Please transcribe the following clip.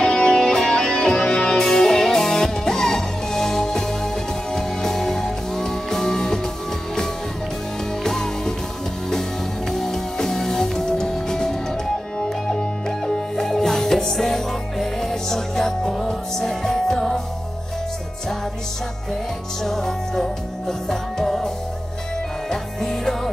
Για δες εγώ παίζω κι απόψε εδώ, στο τζάμι σου απ' έξω αυτό το θαμπό παράθυρο.